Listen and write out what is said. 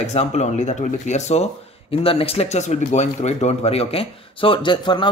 Example only, that will be clear. So in the next lectures we'll be going through it, don't worry, okay? So for now